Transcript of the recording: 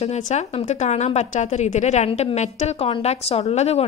എന്ന് വെച്ചാൽ നമുക്ക് കാണാൻ പറ്റാത്ത രീതിയിൽ രണ്ട് മെറ്റൽ കോണ്ടാക്ട്സ് ഉള്ളത്.